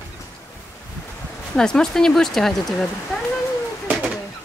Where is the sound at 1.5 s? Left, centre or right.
Centre.